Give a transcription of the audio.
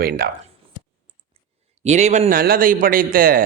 வேண்டாம். இறைவன் நல்லதை படைத்த.